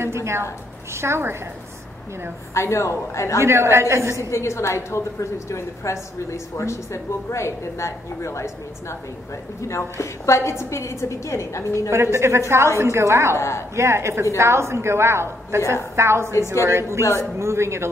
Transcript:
Handing out shower heads, you know. I know, and you know, the interesting thing is when I told the person who's doing the press release for it, she said, "Well, great," and that you realize means nothing, but you know, but it's a beginning. I mean, you know, but if 1,000 go out, yeah, if 1,000 go out, that's 1,000 who are at least moving it a